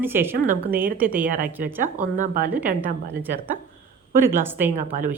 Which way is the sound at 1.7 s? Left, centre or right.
Centre.